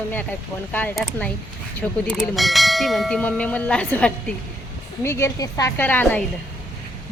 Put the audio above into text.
मी काय फोन काढलाच नाही. छोकू दिदीला म्हण, ती म्हणती, मम्मी मला लाज वाटती. मी गेलते साखर आणायला.